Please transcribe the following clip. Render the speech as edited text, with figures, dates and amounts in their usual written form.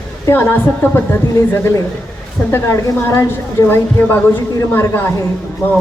ते अनासक्त पद्धतीने जगले. संत गाडगे महाराज जेव्हा इथे बागोजी तीर मार्ग आहे.